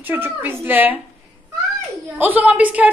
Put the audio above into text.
Çocuk bizle. Hayır. O zaman biz.